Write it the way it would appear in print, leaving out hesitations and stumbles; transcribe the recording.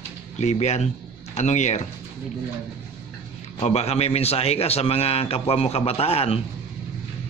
Libian. Anong year? Grade 11. O baka may mensahe ka sa mga kapwa mo kabataan.